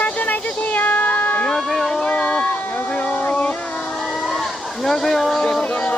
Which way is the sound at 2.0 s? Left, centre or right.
Left.